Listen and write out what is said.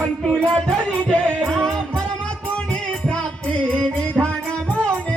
అంతుల దరిజేరు. పరమాత్ముని ప్రాప్తి విధానము.